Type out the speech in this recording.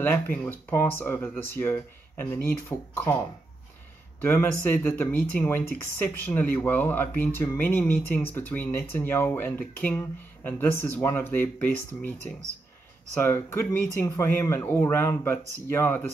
Overlapping with Passover this year and the need for calm. Dermer said that the meeting went exceptionally well. I've been to many meetings between Netanyahu and the king, and this is one of their best meetings. So good meeting for him and all round, but yeah, the